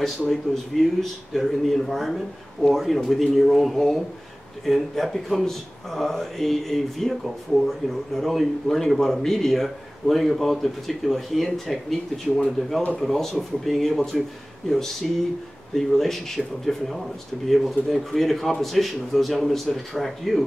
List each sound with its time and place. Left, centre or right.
0.8 s a man's voice: centre
8.2 s a man's voice: centre